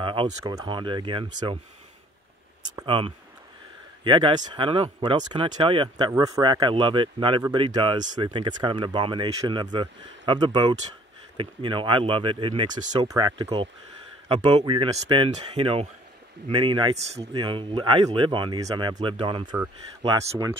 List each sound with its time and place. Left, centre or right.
0.0 s speech: centre
2.7 s speech: centre